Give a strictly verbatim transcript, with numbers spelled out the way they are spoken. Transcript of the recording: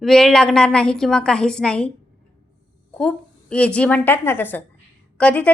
वेळ लागणार नाही किंवा काहीच नाही. खूप इझी म्हणतात ना तसं. कधीतरी.